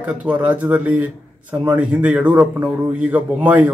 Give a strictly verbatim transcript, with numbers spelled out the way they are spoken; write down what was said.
ನಾಯಕತ್ವ ರಾಜ್ಯದಲ್ಲಿ ಸನ್ಮಾನ್ಯ ಹಿಂದೆ ಯಡಿಯೂರಪ್ಪನವರು, ಈಗ ಬೊಮ್ಮಾಯಿ.